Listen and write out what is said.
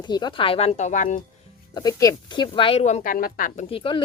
ทีก็ถ่ายวันต่อวัน เราไปเก็บคลิปไว้รวมกันมาตัดบางทีก็